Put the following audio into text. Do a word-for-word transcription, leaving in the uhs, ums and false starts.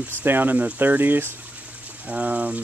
It's down in the thirties. Um,